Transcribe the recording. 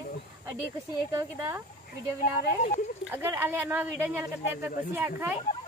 ᱟᱹᱰᱤ ᱠᱩᱥᱤᱧ ᱟᱹᱭᱠᱟᱹᱣ ᱠᱮᱫᱟ ᱵᱷᱤᱰᱤᱭᱳ ᱵᱮᱱᱟᱣ ᱨᱮ᱾ ᱟᱜᱟᱨ ᱟᱞᱮᱭᱟᱜ ᱱᱚᱣᱟ ᱵᱷᱤᱰᱤᱭᱳ ᱧᱮᱞ ᱠᱟᱛᱮ ᱯᱮ ᱠᱩᱥᱤᱭᱟᱜ ᱠᱷᱟᱡ᱾